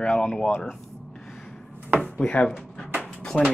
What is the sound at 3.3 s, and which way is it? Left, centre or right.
Speech, left.